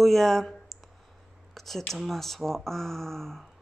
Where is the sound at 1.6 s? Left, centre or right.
Centre.